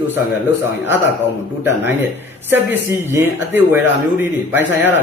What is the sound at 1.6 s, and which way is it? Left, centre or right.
Speech, centre.